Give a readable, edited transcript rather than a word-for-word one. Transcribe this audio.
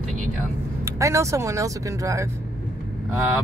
Again. I know someone else who can drive.